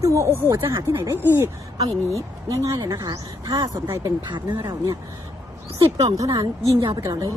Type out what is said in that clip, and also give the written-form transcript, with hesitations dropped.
ตัวโอ้โห จะหาที่ไหนได้อีก เอาอย่างนี้ง่ายๆเลยนะคะ ถ้าสนใจเป็น partner เราเนี่ย10กล่องเท่านั้นยิงยาวไปกับเราได้